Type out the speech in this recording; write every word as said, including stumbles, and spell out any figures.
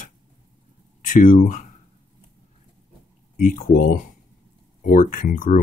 Two equal or congruent.